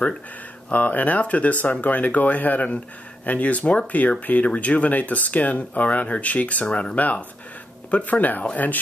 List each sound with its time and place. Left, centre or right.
0.7 s speech: left